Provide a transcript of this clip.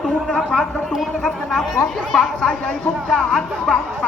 ตูมนะครับบางสตูมนะครับสนามของบางสายใหญ่พุกจานบาง